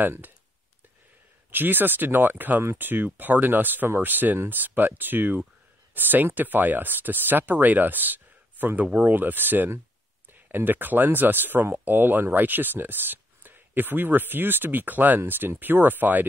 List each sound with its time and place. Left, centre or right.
0.0 s speech: right
1.5 s speech: right